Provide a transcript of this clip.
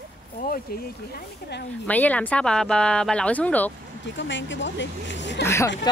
Ôi chị hái mấy cái rau gì? Mày làm sao bà lội xuống được? Chị có mang cái bóp đi. Trời ơi.